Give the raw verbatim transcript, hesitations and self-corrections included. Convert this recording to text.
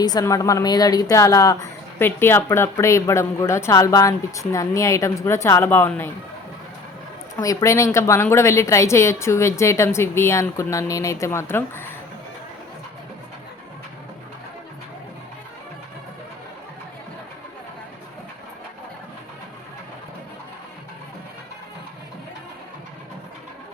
అనమాట. మనం ఏది అడిగితే అలా పెట్టి అప్పుడప్పుడే ఇవ్వడం కూడా చాలా బాగా అనిపించింది. అన్ని ఐటమ్స్ కూడా చాలా బాగున్నాయి. ఎప్పుడైనా ఇంకా మనం కూడా వెళ్ళి ట్రై చేయొచ్చు వెజ్ ఐటమ్స్ ఇవి అనుకున్నాను నేనైతే మాత్రం.